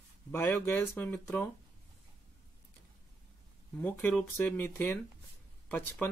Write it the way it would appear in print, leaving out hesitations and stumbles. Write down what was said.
Biogas में मित्रों मुख्य रूप से मीथेन 55।